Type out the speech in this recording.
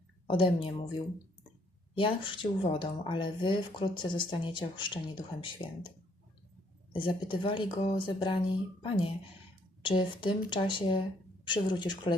Ode mnie, mówił. Jan chrzcił wodą, ale wy wkrótce zostaniecie ochrzczeni Duchem Świętym. Zapytywali go zebrani: Panie, czy w tym czasie przywrócisz królestwo